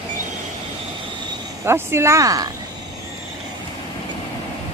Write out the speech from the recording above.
ก็อดซิลล่า